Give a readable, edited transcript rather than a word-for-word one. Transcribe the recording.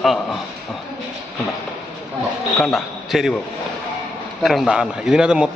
ആ ആ ആ കണ്ട കണ്ട ശരി പോ കണ്ട. ഇതിനകത്ത്.